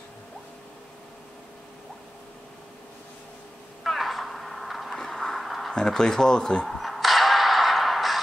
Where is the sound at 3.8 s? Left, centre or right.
Centre.